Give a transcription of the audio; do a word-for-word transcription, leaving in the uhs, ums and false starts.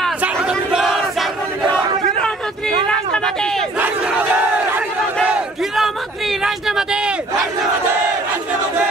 गृहमन्त्री राजीनामा दे, गृहमन्त्री राजीनामा दे।